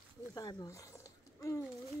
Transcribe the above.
بفرما.